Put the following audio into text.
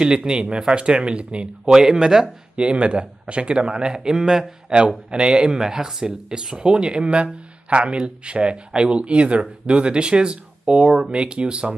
الاثنين، ما ينفعش تعمل الاثنين، هو يا اما ده يا اما ده، عشان كده معناها اما أو. أنا يا اما هغسل الصحون يا اما هعمل شاي. I will either do the dishes or make you some.